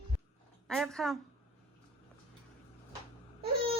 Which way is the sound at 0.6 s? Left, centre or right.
Centre.